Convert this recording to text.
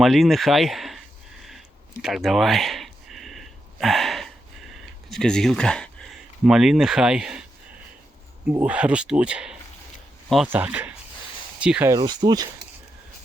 Маліни хай. Так, давай. Якась гілка. Маліни хай ростуть. Отак. Ті хай ростуть.